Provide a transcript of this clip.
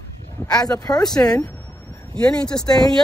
As a person, you need to stay in your